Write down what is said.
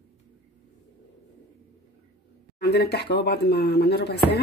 عندنا الكحك اهو بعد ما عملناه ربع ساعة.